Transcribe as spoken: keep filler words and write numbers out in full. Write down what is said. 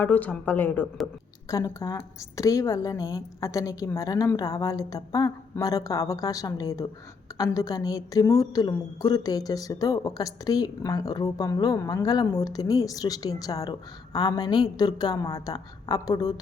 చంపలేడు. కనుక స్త్రీ వల్లనే అతనికి మరణం రావాలి తప్ప మరొక అవకాశం లేదు. అందుకని త్రిమూర్తులు ముగ్గురు తేజస్సుతో ఒక స్త్రీ రూపంలో మంగళమూర్తిని సృష్టించారు. ఆమెనే దుర్గామాత. అప్పుడు.